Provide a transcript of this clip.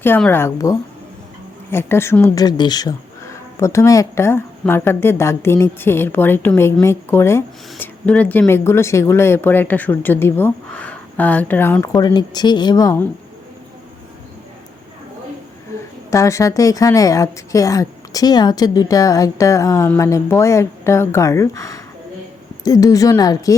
আজকে আমরা আঁকবো একটা সমুদ্রের দৃশ্য। প্রথমে একটা মার্কার দিয়ে দাগ দিয়ে নিচ্ছি, এরপর একটু মেঘ মেঘ করে দূরের যে মেঘগুলো সেগুলো, এরপরে একটা সূর্য দিব, একটা রাউন্ড করে নিচ্ছি এবং তার সাথে এখানে আজকে আঁকছি হচ্ছে দুইটা, একটা মানে বয় একটা গার্ল, দুজন আর কি।